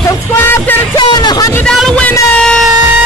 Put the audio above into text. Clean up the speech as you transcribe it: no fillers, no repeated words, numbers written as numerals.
Subscribe to the channel, $100 winner.